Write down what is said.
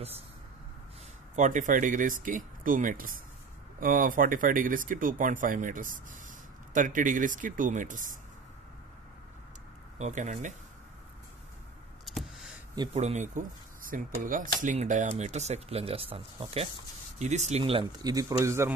45 డిగ్రీస్కి 2 metres, 45 డిగ్రీస్కి 2.5 metres, 30 డిగ్రీస్కి 2 metres. ఓకేనండి. ఇప్పుడు మీకు సింపుల్గా sling diameters explain చేస్తాను. ఓకే, ఇది స్లింగ్ లెంత్, ఇది ప్రొసీజర్.